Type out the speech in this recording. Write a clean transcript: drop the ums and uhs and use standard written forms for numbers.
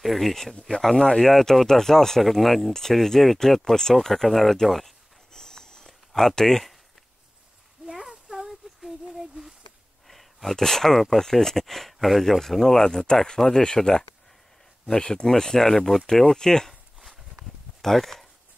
Я этого дождался через 9 лет после того, как она родилась. А ты? Я самый последний родился. А ты самый последний родился. Ну ладно, так, смотри сюда. Значит, мы сняли бутылки. Так.